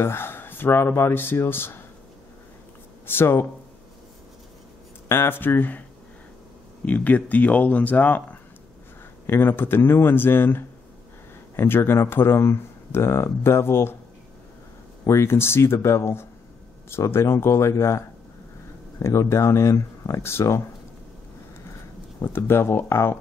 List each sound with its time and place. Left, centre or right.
0.0 s speech: left
3.1 s speech: left
5.0 s speech: left
15.0 s speech: left
22.2 s speech: left